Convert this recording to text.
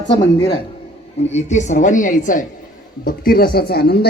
मंदिर आहे, पण येथे सर्वांनी यायचं आहे. भक्तिरसाचा आनंद.